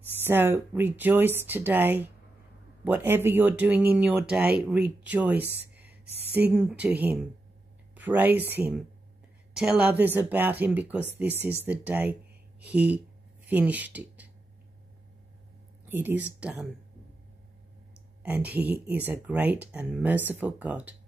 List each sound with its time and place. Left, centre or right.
0.0 s speech: centre
5.4 s speech: right
6.5 s speech: centre
15.9 s speech: centre
18.2 s speech: centre